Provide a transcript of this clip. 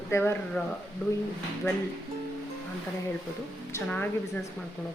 They were doing well ಅಂತಲೇ ಹೇಳ್ಬೋದು. ಚೆನ್ನಾಗಿ ಬಿಸ್ನೆಸ್ ಮಾಡ್ಕೊಂಡು.